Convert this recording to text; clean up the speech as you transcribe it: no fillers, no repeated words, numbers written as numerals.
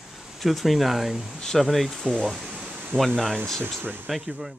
239-784-1963. Thank you very much.